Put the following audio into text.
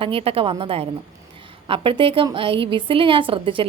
ഇറങ്ങിയിട്ടൊക്കെ വന്നതായിരുന്നു. അപ്പോഴത്തേക്കും ഈ വിസിൽ ഞാൻ ശ്രദ്ധിച്ചില്ല.